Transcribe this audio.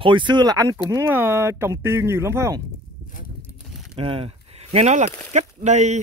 Hồi xưa là anh cũng trồng tiêu nhiều lắm phải không? À, nghe nói là cách đây.